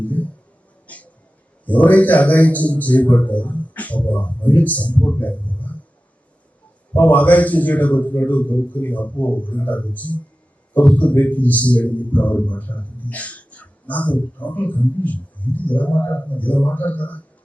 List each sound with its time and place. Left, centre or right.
0.0 s a sound: left
1.6 s a man's voice: left
6.9 s a man's voice: left